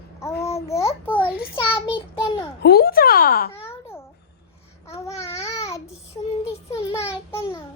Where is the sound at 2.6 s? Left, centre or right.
Left.